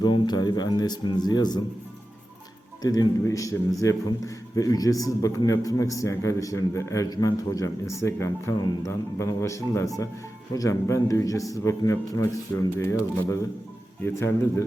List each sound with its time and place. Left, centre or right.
0.0 s a man's voice: centre
2.8 s a man's voice: centre
14.0 s a man's voice: centre